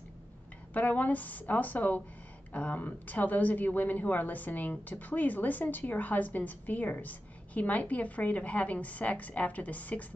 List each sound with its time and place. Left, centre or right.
0.7 s speech: left